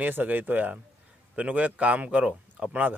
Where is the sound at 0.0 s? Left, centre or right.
Right.